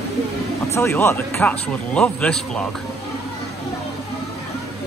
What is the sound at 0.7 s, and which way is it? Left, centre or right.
Speech, centre.